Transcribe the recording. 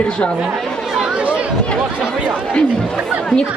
Державу. Ніхто.